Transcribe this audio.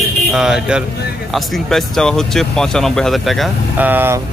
এটার asking price চাওয়া হচ্ছে 95,000 টাকা।